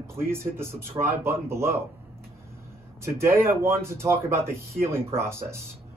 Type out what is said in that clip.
Please hit the subscribe button below. Today I wanted to talk about the healing process.